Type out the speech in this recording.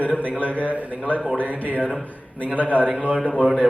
നിങ്ങളെ കോർഡിനേറ്റ് ചെയ്യാനും നിങ്ങളുടെ കാര്യങ്ങളുമായിട്ട് പോയിട്ട്.